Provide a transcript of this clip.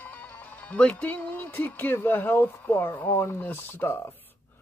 Like, they need to give a health bar on this stuff.